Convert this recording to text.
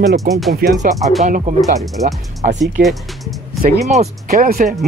Con confianza acá en los comentarios, ¿verdad? Así que seguimos, quédense.